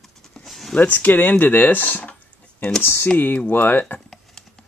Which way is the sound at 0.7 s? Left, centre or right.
Left.